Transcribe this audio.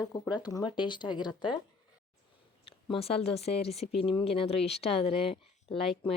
ಕೂಡ ತುಂಬ ಟೇಸ್ಟ್ ಆಗಿರುತ್ತೆ. ಮಸಾಲೆ ದೋಸೆ ರೆಸಿಪಿ ನಿಮಗೇನಾದರೂ ಇಷ್ಟ ಆದರೆ ಲೈಕ್ ಮಾಡಿ.